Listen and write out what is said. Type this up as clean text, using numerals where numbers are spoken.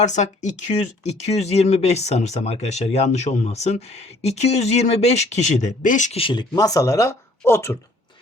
200, 225 sanırsam arkadaşlar, yanlış olmasın. 225 kişi de 5 kişilik masalara oturdu.